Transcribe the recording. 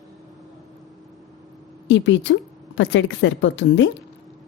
ఈ పీచు పచ్చడికి సరిపోతుంది.